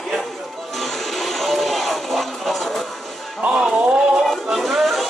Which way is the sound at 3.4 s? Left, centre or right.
Right.